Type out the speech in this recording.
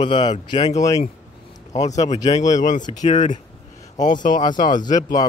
Was jangling. All the stuff was jangling, it wasn't secured. Also, I saw a Ziploc.